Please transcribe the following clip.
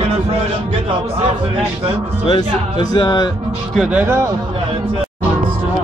Gonna throw it on GitHub after the event. Is pure data? Yeah, it's.